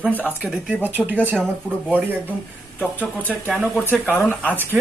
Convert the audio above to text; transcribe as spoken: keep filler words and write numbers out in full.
Friends, আজকে দেখতেই পাচ্ছ, ঠিক আছে, আমার পুরো বডি একদম চকচক করছে। কেন করছে? কারণ আজকে।